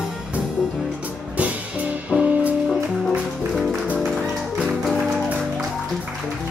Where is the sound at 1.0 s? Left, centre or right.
Right.